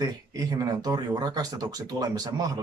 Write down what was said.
Ihminen torjuu rakastetuksi tulemisen.